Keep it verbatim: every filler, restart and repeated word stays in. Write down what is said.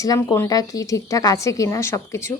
কোনটা কি ঠিকঠাক আছে কি না সব কিছু।